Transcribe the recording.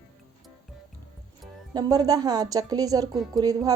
Number 10, चकली जर कुरकुरीत व्हावी.